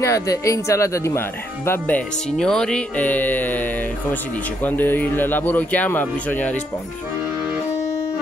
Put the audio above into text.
E insalata di mare. Vabbè signori, come si dice, quando il lavoro chiama bisogna rispondere.